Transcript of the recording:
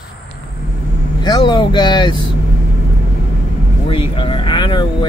Hello guys, we are on our way.